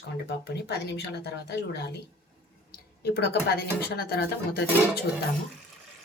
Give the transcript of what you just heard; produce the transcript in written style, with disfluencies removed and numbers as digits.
పప్పుని 10 నిమిషాల తర్వాత చూడాలి. ఇప్పుడు ఒక 10 నిమిషాల తర్వాత మూత తీసి చూద్దాము.